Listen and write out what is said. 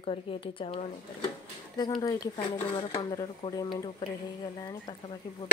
କରିକି ଏଠି ଚାଉଳ ନେଇପାରିବେ। ଦେଖନ୍ତୁ, ଏଇଠି ଫାଇନାଲି ମୋର 15ରୁ 20 ମିନିଟ୍ ଉପରେ ହେଇଗଲାଣି ପାଖାପାଖି। ବହୁତ।